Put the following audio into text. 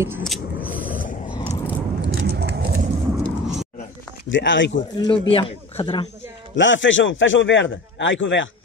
Des haricots. اللوبيا خضراء. Là, feijão, feijão verde, haricots verts.